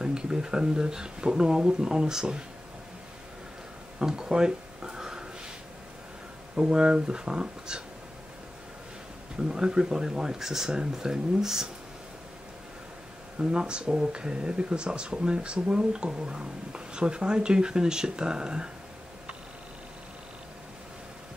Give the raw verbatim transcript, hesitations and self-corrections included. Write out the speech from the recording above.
Think you'd be offended, but no, I wouldn't, honestly. I'm quite aware of the fact that not everybody likes the same things, and that's okay, because that's what makes the world go round. So if I do finish it there,